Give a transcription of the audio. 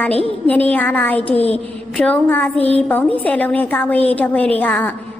နေညနေ5နာရီထိ ဒရုန်း5စီး ဘုံသီး10လုံးနဲ့ ကာကွယ်ရေးတပ်ဖွဲ့တွေက